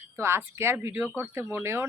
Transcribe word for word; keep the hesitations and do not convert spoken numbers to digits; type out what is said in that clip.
তো আজকে আর ভিডিও করতে মনেও।